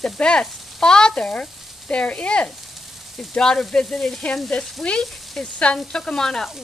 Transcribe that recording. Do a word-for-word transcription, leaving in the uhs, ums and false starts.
The best father there is. His daughter visited him this week. His son took him on a